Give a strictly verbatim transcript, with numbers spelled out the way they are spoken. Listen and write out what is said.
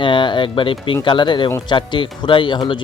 একবারে পিঙ্ক কালারের এবং চারটি খুরাই হলো।